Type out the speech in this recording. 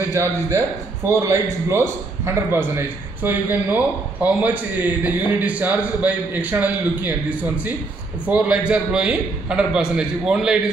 Charge is there, 4 lights glows 100%. So you can know how much the unit is charged by externally looking at this one. See, 4 lights are glowing 100%. If one light is